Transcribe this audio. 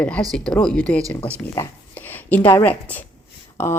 할 수 있도록 유도해 주는 것입니다. Indirect.